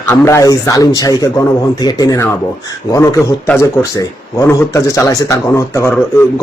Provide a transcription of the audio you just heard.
আমরা এই জালিম শাহীকে গণভবন থেকে টেনে নামাবো। গণকে হত্যা যে করছে, গণহত্যা যে চালাইছে, তার গণহত্যা করার।